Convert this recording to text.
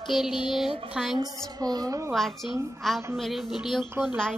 के लिए thanks for watching. आप मेरे वीडियो को लाइक।